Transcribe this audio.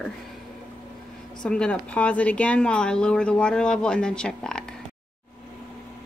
So I'm going to pause it again while I lower the water level and then check back.